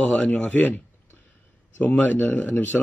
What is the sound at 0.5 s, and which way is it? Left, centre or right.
Speech, left.